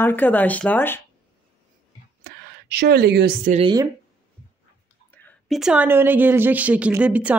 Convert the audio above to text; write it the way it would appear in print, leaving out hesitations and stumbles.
Arkadaşlar şöyle göstereyim. Bir tane öne gelecek şekilde, bir tane.